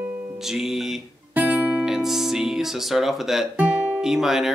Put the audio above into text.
G, and C. So start off with that E minor.